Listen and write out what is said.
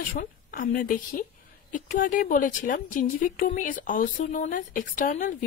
আসুন আমরা দেখি, একটু আগেই বলেছিলাম gingivectomy is also known as external.